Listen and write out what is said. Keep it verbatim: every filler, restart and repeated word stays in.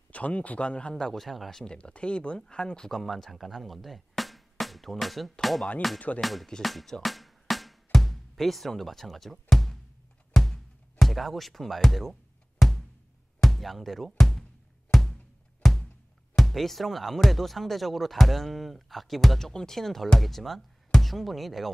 전 구간을 한다고 생각을 하시면 됩니다. 테이프는 한 구간만 잠깐 하는 건데 도넛은 더 많이 mute가 되는 걸 느끼실 수 있죠. 베이스 드럼도 마찬가지로 제가 하고 싶은 말대로, 양대로. 베이스 드럼은 아무래도 상대적으로 다른 악기보다 조금 티는 덜 나겠지만 충분히 내가.